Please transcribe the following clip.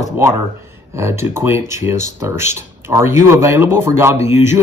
Water to quench his thirst. Are you available for God to use you?